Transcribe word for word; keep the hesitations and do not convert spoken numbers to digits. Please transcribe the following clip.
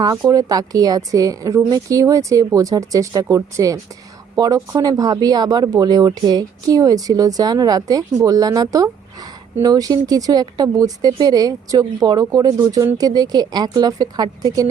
হাঁ করে তাকিয়ে আছে, রুমে কি হয়েছে বোঝার চেষ্টা করছে। পরক্ষণে ভাবি আবার বলে ওঠে, কি হয়েছিল জান রাতে, বললা না তো? নৌশিন কিছু একটা বুঝতে পেরে চোখ বড় করে দুজনকে দেখে এক লাফে খাট থেকে।